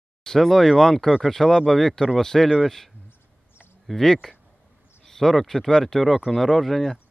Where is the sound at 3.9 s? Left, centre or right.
Centre.